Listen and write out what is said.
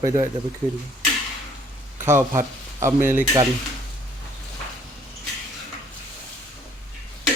ไปด้วยเดี๋ยวไปคืน ข้าวผัดอเมริกัน